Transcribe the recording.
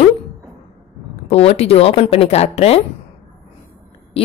இப்போ OTG open பண்ணி காட்டுறேன்.